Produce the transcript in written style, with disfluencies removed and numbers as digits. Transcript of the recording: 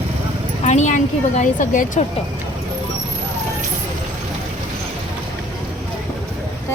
आणि आणखी बघा, हे सगळ्यात छोटं.